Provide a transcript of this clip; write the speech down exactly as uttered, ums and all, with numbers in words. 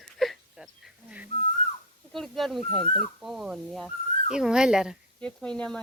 ઘડીક ગરમી થાય ને ઘડીક પવન યાર. એવું હાલ્યા રાખે. જેઠ મહિનામાં.